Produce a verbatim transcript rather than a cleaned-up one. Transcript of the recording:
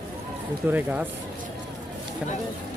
ভিতরে গাছ এখানে।